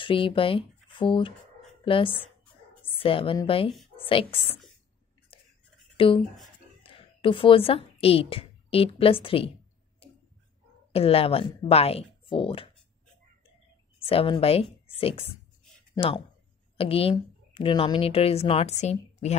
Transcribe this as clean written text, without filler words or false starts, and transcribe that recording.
3 by 4 plus 7 by 6. 2 2 4 is 8, 8 plus 3, 11 by 4, 7 by 6. Now again denominator is not same. We